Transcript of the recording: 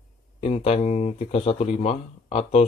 Inteng 315 atau